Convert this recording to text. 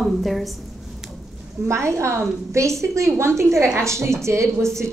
There's My basically one thing that I actually did was to